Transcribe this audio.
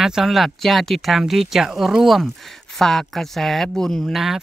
สำหรับญาติธรรมที่จะร่วมฝากกระแสบุญนะฮะ